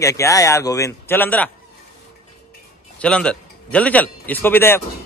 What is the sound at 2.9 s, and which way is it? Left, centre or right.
Speech, centre.